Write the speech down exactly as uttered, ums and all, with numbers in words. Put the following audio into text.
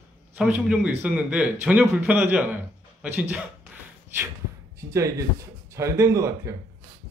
삼십 분 정도 있었는데 전혀 불편하지 않아요. 아, 진짜 진짜 이게 잘 된 것 같아요.